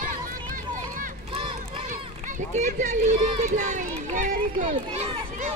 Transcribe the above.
The kids are leading the blind. Very good.